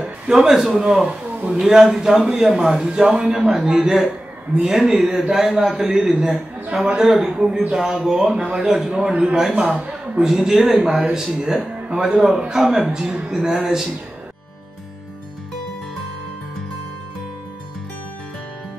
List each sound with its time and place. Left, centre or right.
0.0 s a man's voice: centre
8.9 s a man's voice: centre
12.1 s a man's voice: centre